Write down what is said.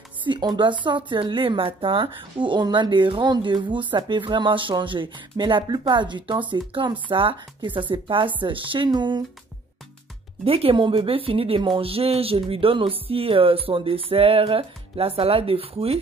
Si on doit sortir les matins ou on a des rendez-vous, ça peut vraiment changer. Mais la plupart du temps, c'est comme ça que ça se passe chez nous. Dès que mon bébé finit de manger, je lui donne aussi son dessert, la salade de fruits.